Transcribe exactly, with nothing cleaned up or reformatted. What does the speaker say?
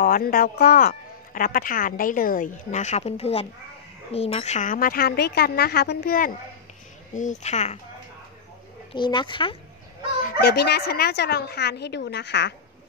อนแล้วก็รับประทานได้เลยนะคะเพื่อนๆ นี่นะคะมาทานด้วยกันนะคะเพื่อนๆ นี่ค่ะ นี่นะคะ เดี๋ยวบีนาชาแนลจะลองทานให้ดูนะคะ